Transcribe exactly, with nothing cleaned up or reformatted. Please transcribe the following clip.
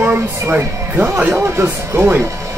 Like, God, y'all are just going.